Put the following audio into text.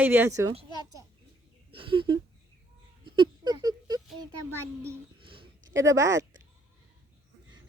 দিয়ে আসো। ঠিক আছে, এটা বাদ দিই। এটা বাদ।